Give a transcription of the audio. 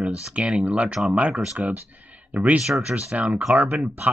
Scanning electron microscopes, the researchers found carbon